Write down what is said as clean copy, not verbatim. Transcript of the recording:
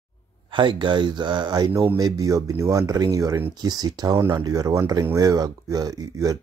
Hi guys, I know maybe you have been wondering, you are in Kisii town and you are wondering where you are.